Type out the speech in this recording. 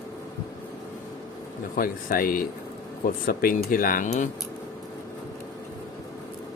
แล้วค่อยใส่ กดสปริงทีหลัง